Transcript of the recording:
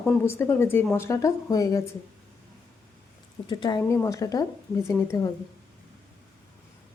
তখন বুঝতে পারবে যে মশলাটা হয়ে গেছে। একটু টাইম নিয়ে মশলাটা ভেজে নিতে হবে।